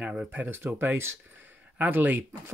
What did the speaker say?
Narrow pedestal base. Adderley.